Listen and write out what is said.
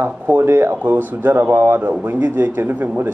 Ko dai akwai wasu jarabawa da Ubangiji yake nufin mu da.